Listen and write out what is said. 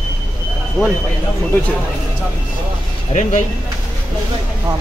बोल फोटो चाहिए। अरे भाई। हाँ।